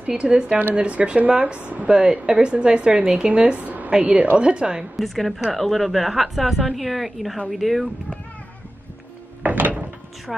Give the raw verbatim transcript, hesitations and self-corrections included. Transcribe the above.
To this down in the description box, but ever since I started making this, I eat it all the time. I'm just gonna put a little bit of hot sauce on here. You know how we do. Try.